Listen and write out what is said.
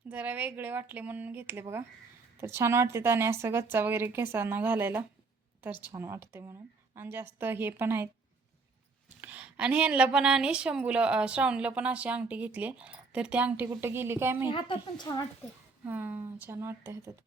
जरा वेगळे वाटले म्हणून घेतले बघा. तर छान वाटते आणि असं गच्चा वगैरे केसांना घालायला तर छान वाटते म्हणून. आणि जास्त हे पण आहेत. आणि ह्यांना पण आणि शंभूला, श्रावणीला पण अशी अंगठी घेतली. तर ती अंगठी कुठं गेली काय माहिती. हातात पण छान वाटते. हां, छान वाटते हातात.